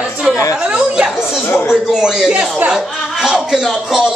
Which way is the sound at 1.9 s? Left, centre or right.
Centre.